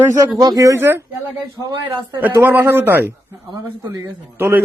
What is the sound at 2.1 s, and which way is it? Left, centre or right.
Speech, right.